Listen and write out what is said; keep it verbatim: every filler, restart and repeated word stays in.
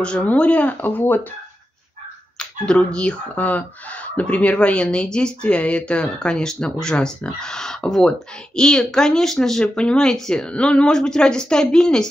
Же моря, вот, других, например, военные действия, это, конечно, ужасно. Вот. И, конечно же, понимаете, ну, может быть, ради стабильности,